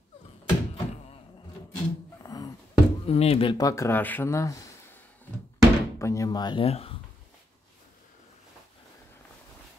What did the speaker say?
Мебель покрашена, понимали.